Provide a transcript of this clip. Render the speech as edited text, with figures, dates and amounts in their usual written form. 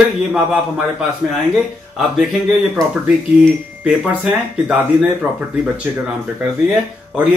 ये माँ बाप हमारे पास में आएंगे, आप देखेंगे ये प्रॉपर्टी की पेपर्स हैं कि दादी ने प्रॉपर्टी बच्चे के नाम पे कर दी है और ये।